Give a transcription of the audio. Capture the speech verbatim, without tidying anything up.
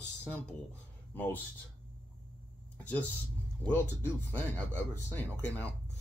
Simple, most just well-to-do thing I've ever seen. Okay, now,